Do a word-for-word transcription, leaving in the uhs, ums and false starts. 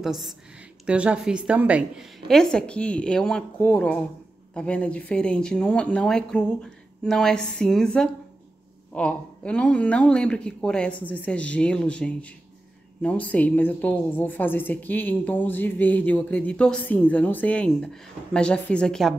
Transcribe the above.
Então, eu já fiz também. Esse aqui é uma cor, ó, tá vendo? É diferente, não, não é cru, não é cinza, ó. Eu não, não lembro que cor é essa, não sei se é gelo, gente. Não sei, mas eu tô, vou fazer esse aqui em tons de verde, eu acredito, ou cinza, não sei ainda. Mas já fiz aqui a